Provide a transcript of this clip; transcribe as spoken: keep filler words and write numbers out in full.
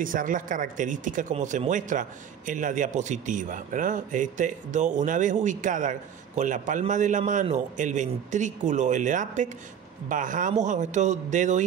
Las características como se muestra en la diapositiva, ¿verdad? Este, do, una vez ubicada con la palma de la mano el ventrículo, el ápex, bajamos a estos dedos.